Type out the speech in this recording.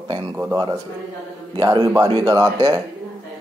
हैं इनको दोबारा से 11वीं 12वीं कराते हैं।